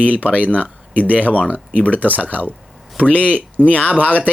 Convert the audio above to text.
പറയുന്ന ഇദ്ദേഹമാണ് ഇവിടുത്തെ സഖാവ്. പുള്ളി ഇനി ആ ഭാഗത്തെ.